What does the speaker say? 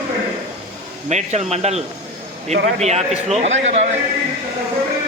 Medchal mandal MPP ఆఫీస్లో.